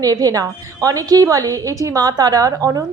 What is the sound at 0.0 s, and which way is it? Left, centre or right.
A woman's voice, centre.